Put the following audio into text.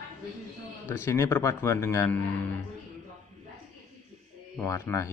Terus ini perpaduan dengan warna.